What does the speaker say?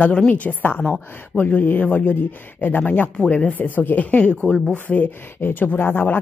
Da dormire ci sta, no? Voglio dire, da mangiare pure, nel senso che col buffet c'è pure la tavola.